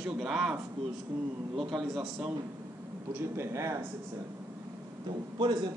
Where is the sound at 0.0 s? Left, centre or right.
Centre.